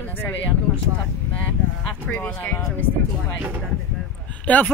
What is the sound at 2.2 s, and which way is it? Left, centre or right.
Speech, left.